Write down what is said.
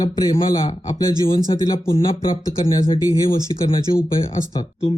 प्रेमाला, आपल्या जीवनसाथीला पुन्हा प्राप्त करण्यासाठी हे वशीकरणाचे उपाय असतात.